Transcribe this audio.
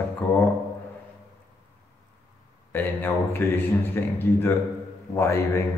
I've got. And the locations getting gied out live in.